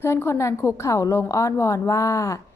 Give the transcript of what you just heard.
พื่อนคนนั้นคุกเข่าลงอ้อนวอนว่า